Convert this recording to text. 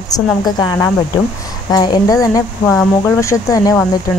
നമുക്ക് കാണാൻ പറ്റും. എന്റെ തന്നെ മുകൾ വശത്ത് തന്നെ വന്നിട്ടുണ്ട്.